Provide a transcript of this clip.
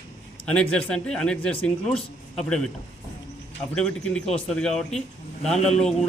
అనెక్జర్స్ అంటే annexures includes affidavit, affidavit కిందికి వస్తుంది కాబట్టి దానిలో కూడా.